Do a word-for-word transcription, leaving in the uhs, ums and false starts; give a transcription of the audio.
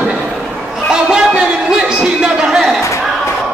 A weapon in which he never had.